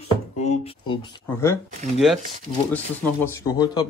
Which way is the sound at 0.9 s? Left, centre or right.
Centre.